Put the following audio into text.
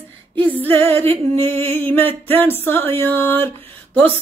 İzlerin nimetten sayar. Dost.